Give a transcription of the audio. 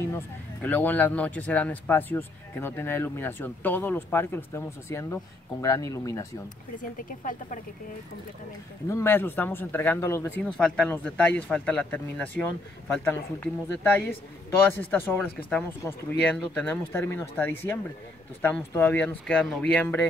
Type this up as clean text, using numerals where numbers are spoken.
Que luego en las noches eran espacios que no tenían iluminación. Todos los parques los estamos haciendo con gran iluminación. Presidente, ¿qué falta para que quede completamente? En un mes lo estamos entregando a los vecinos, faltan los detalles, falta la terminación, faltan los últimos detalles. Todas estas obras que estamos construyendo, tenemos término hasta diciembre. Entonces todavía nos queda noviembre.